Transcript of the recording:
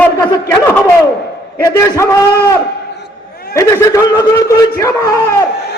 কাছে কেন হব? এদেশ আমার, এদেশে জন্মগ্রহণ করেছি আমার।